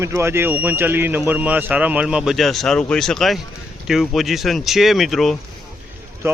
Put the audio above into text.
મિત્રો, આજે 39 નંબરમાં સારા માલમાં બજાર સારું કહી શકાય તેવી પોઝિશન છે મિત્રો. તો.